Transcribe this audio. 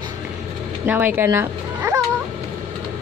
Namay ka na.